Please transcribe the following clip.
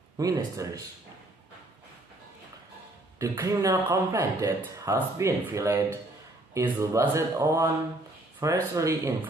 Ministers. The criminal complaint that has been filed is based on falsely.